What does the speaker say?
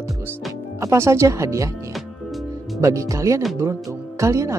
Terus, apa saja hadiahnya? Bagi kalian yang beruntung, kalian